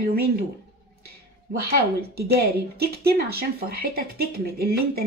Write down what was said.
اليومين دول، وحاول تداري وتكتم عشان فرحتك تكمل اللي انت.